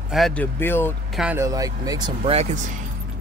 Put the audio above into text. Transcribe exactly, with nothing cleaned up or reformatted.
I had to build, kind of like make some brackets.